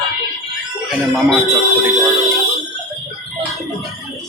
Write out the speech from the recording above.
এখানে মামার চটপটি পাওয়া যাবে।